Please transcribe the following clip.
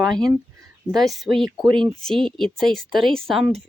Пагін дасть свої корінці, і цей старий сам.